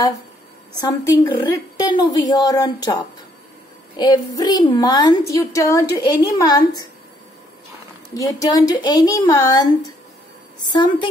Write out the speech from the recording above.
Something written over here on top. Every month you turn to any month, something.